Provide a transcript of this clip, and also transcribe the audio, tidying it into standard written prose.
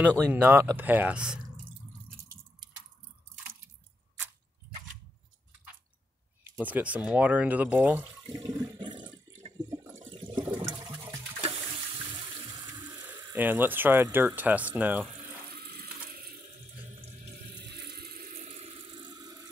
Definitely not a pass. Let's get some water into the bowl. And let's try a dirt test now.